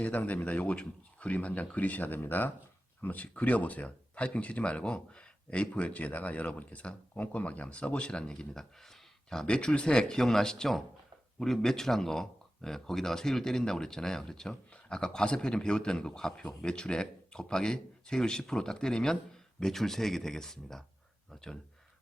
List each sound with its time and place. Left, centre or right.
0.0 s speech: left; by 20.8 s centre